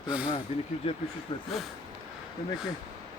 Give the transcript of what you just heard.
Ha, 1273 metre. Demek ki.